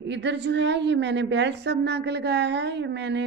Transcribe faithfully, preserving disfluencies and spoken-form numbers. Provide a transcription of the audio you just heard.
इधर जो है ये मैंने बेल्ट सब बना के लगाया है, ये मैंने।